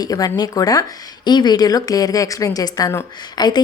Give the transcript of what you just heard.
ఇవన్నీ కూడా ఈ వీడియోలో క్లియర్గా ఎక్స్ప్లెయిన్ చేస్తాను. అయితే.